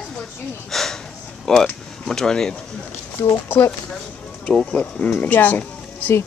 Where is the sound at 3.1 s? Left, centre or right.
Left.